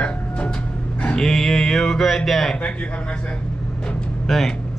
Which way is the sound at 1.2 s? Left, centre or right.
Centre.